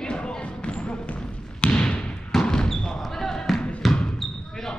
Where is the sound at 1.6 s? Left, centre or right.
Left.